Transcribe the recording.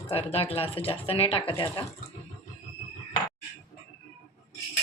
अर्धा ग्लास, जास्त नाही टाकत आहे आता.